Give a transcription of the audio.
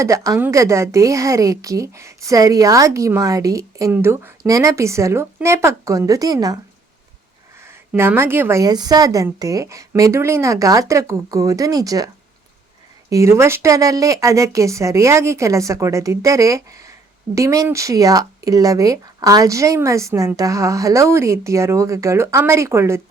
ಅಂಗದ ದೇಹರೇಖಿ ಸರಿಯಾಗಿ ಮಾಡಿ ಎಂದು ನೆನಪಿಸಲು ನೆಪಕ್ಕೊಂದು ದಿನ. ನಮಗೆ ವಯಸ್ಸಾದಂತೆ ಮೆದುಳಿನ ಗಾತ್ರ ಕುಗ್ಗುವುದು ನಿಜ. ಇರುವಷ್ಟರಲ್ಲೇ ಅದಕ್ಕೆ ಸರಿಯಾಗಿ ಕೆಲಸ ಕೊಡದಿದ್ದರೆ ಡಿಮೆನ್ಷಿಯಾ ಇಲ್ಲವೇ ಆಲ್ಝೈಮರ್ಸ್ನಂತಹ ಹಲವು ರೀತಿಯ ರೋಗಗಳು ಅಮರಿಕೊಳ್ಳುತ್ತವೆ.